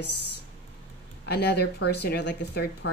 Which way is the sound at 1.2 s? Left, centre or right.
Left.